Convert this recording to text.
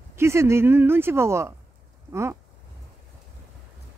기세 눈치 보고, 어?